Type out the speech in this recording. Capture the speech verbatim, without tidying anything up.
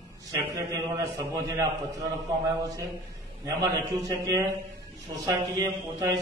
સેક્રેટરીઓને સંબોધીને આ પત્ર લખવામાં આવ્યો છે ને એમાં લખ્યું છે કે સોસાયટીએ પોતાની.